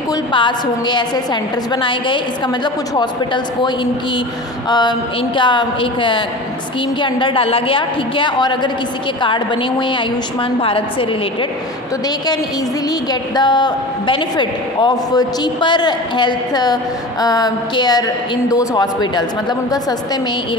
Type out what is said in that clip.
बिल्कुल पास होंगे ऐसे सेंटर्स बनाए गए। इसका मतलब कुछ हॉस्पिटल्स को इनका एक स्कीम के अंडर डाला गया, ठीक है। और अगर किसी के कार्ड बने हुए हैं आयुष्मान भारत से रिलेटेड, तो they can easily get the benefit of cheaper health care in those hospitals, मतलब उनका सस्ते में।